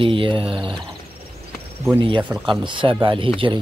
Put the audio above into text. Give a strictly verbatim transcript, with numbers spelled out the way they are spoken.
بني في القرن السابع الهجري.